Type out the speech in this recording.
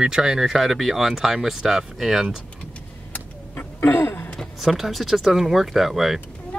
We try and we try to be on time with stuff, and sometimes it just doesn't work that way.